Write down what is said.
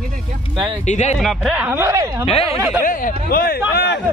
इधर।